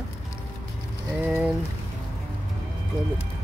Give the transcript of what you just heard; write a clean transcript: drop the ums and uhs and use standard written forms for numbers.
And